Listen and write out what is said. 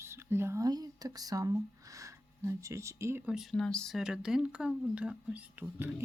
Лягає так само. Значить, і ось у нас серединка буде ось тут.